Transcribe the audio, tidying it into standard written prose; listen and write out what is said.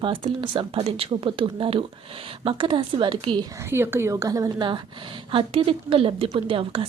ఆస్తులను సంపాదించుకోబోతూ ఉన్నారు. మకర రాశి వారికి ఈ యొక్క యోగాల వలన అత్యధికంగా లబ్ధి పొందే అవకాశం.